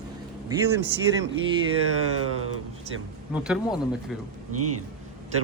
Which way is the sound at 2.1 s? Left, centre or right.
Right.